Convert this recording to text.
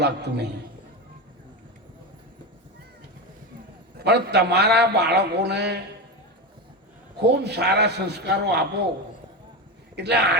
લાગતું નહીં. પણ તમારા બાળકોને ખૂબ સારા સંસ્કારો આપો એટલે.